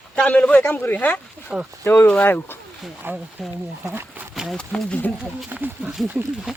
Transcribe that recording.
কাম এলো কাম করি, হ্যাঁ। তো আয়।